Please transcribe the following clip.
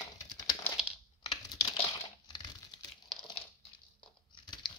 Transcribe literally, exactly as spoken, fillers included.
(no speech)